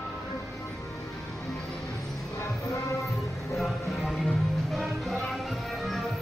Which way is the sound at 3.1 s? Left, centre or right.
Centre.